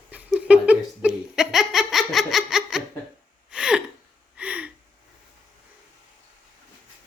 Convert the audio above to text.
Father's Day.